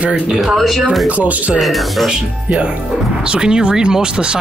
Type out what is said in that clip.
Very, very close to Russian. Yeah. So can you read most of the